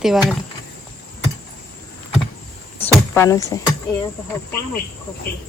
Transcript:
તેવા સોંપવાનું છે. એ તો.